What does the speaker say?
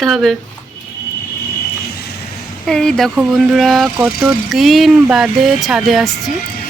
হবে। এই দেখো বন্ধুরা, কত দিন বাদে ছাদে আসছি।